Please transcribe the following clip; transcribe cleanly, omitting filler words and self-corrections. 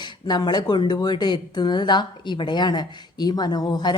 നമ്മളെ കൊണ്ടുപോയിട്ട് എത്തുന്നത് ദാ ഇവിടെയാണ്. ഈ മനോഹര.